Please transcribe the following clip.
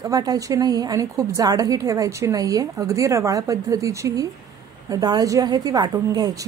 वाटायची नाहीये आणि खूप जाडही ठेवायची नाहीये, अगदी रवाळ पद्धतीची ही डाळ जी आहे ती वाटून घ्यायची.